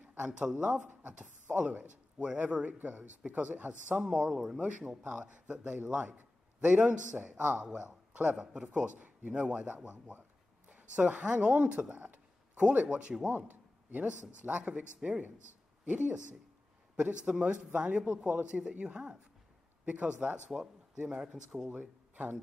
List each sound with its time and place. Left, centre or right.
0.2 s a woman's voice: centre
2.2 s speech: centre
2.6 s a woman's voice: right
4.0 s speech: centre
4.6 s a woman's voice: right
6.1 s a sound: right
7.2 s speech: right
8.9 s a man's voice: right
9.3 s a woman's voice: right
13.5 s a sound: right
14.6 s a woman's voice: right
16.9 s a woman's voice: centre
21.0 s a woman's voice: centre
21.7 s speech: right